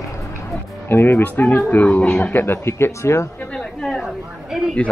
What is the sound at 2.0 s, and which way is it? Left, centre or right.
Speech, centre.